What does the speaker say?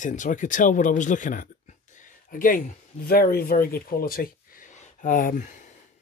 So I could tell what I was looking at. Again, very, very good quality.